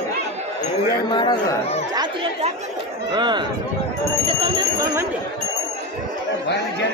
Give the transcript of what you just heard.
ಏನ್ ಮಾಡೋದು? ಮಂದಿ.